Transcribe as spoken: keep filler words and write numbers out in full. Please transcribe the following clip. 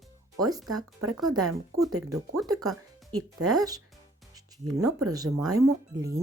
Ось так прикладаємо кутик до кутика і теж щільно прижимаємо лінію.